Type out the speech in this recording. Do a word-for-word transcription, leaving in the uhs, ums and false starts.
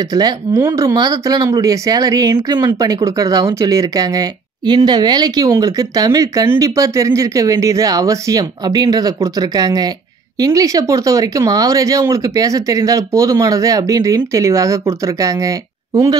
மூன்று மாதத்தில் நம்மளுடைய சேலரியை இன்க்ரிமெண்ட் பண்ணி கொடுக்கறதாகவும் சொல்லியிருக்காங்க. இந்த வேலைக்கு உங்களுக்கு தமிழ் கண்டிப்பாக தெரிஞ்சிருக்க வேண்டியது அவசியம் அப்படின்றத கொடுத்துருக்காங்க. இங்கிலீஷை பொறுத்த வரைக்கும் ஆவரேஜாக உங்களுக்கு பேச தெரிந்தால் போதுமானது அப்படின்றையும் தெளிவாக கொடுத்துருக்காங்க. உங்கள்.